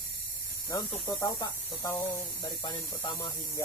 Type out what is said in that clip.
Nah, untuk total Pak, total dari panen pertama hingga